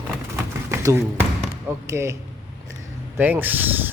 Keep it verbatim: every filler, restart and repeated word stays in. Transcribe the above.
Two. Okay. Thanks.